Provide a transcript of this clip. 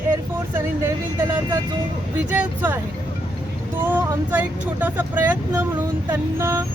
Air force आणि navy दलाचा जो विजयोत्सव आहे, तो आमचा एक छोटासा प्रयत्न म्हणून त्यांना.